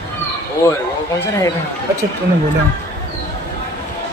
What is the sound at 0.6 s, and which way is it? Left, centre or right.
Speech, centre.